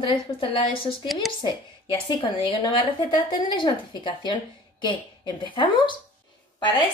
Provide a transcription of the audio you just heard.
Encontráis justo al lado de suscribirse y así cuando llegue una nueva receta tendréis notificación. ¿Qué? ¿Empezamos? Para